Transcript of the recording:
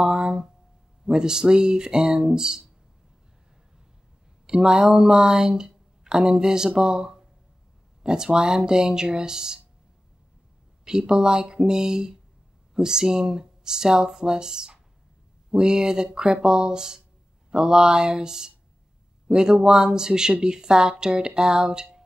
Arm where the sleeve ends. In my own mind, I'm invisible. That's why I'm dangerous. People like me who seem selfless, we're the cripples, the liars. We're the ones who should be factored out.